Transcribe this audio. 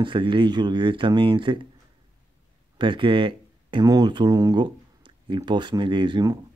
Di leggerlo direttamente perché è molto lungo il post medesimo.